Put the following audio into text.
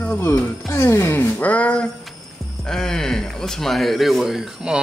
Dang, bruh. Dang, what's my head that way? Come on.